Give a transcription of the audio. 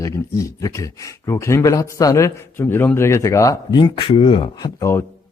여기는 2 이렇게. 그리고 개인별 합산을 좀 여러분들에게 제가 링크.